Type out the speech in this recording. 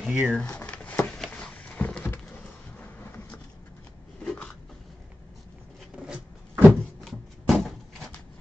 Here.